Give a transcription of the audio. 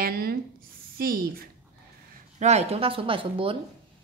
Rồi, chúng ta xuống bài số 4.